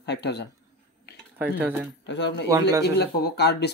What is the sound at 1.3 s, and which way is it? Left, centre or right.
Speech, centre.